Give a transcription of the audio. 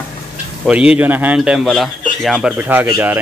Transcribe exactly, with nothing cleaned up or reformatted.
और ये जो है ना हैंड टाइम वाला यहाँ पर बिठा के जा रहे हैं।